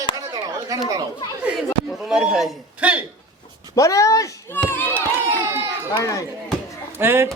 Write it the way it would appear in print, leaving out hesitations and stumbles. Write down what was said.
এখানে দাঁড়াও, এখানে দাঁড়াও। প্রথমবার ফেলাইছে। 3। মনীষ। নাই নাই।